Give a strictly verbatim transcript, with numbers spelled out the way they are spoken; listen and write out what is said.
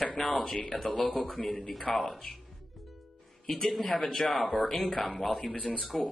Technology at the local community college. He didn't have a job or income while he was in school.